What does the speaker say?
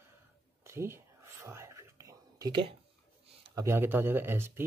3 5 15, ठीक है। अब यहाँ कितना हो जाएगा SP।